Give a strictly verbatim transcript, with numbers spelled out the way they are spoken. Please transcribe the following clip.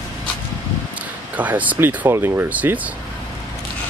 Car has split folding rear seats.